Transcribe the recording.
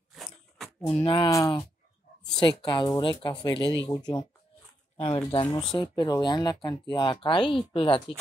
Una secadora de café, le digo yo. La verdad no sé, pero vean la cantidad. Acá hay plática.